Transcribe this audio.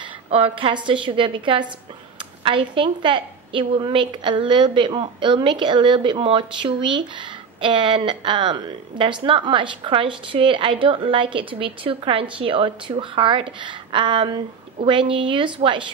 or caster sugar, because I think that it will make a little bit, it'll make it a little bit more chewy, and there's not much crunch to it. I don't like it to be too crunchy or too hard. When you use white